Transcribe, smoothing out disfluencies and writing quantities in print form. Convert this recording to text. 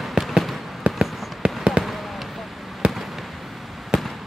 Probably run out of fucking.